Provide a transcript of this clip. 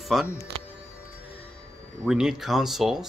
Fun. We need consoles.